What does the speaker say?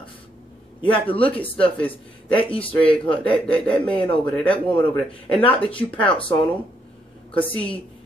You have to look at stuff as that Easter egg hunt, that man over there, that woman over there. And not that you pounce on them. Because see,